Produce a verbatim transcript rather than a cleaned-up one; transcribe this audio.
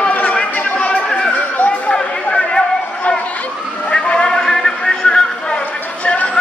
En we allemaal in de frisse lucht.